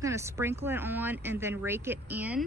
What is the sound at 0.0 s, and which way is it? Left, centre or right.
A woman's voice, centre.